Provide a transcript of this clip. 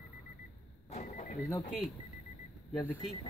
There's no key. You have the key?